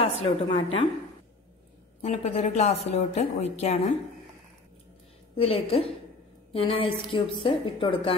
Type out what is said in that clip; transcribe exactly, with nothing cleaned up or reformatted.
ഗ്ലാസ്സിലോട്ട് മാറ്റാം. ഞാനിപ്പോൾ ഇതൊരു ഗ്ലാസ്സിലോട്ട് ഒഴിക്കുകയാണ്. ഇതിലേക്ക് ഞാൻ ഐസ് ക്യൂബ്സ് ഇട്ട് കൊടുക്കുകയാണ്.